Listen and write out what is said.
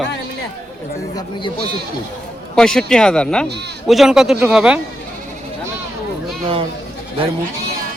আপনি কি 65? 65,000 না? ওজন কতটুকু হবে? আপনার 1.5 মণ।